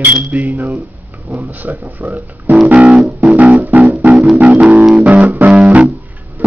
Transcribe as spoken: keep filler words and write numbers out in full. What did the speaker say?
And the B note on the second fret.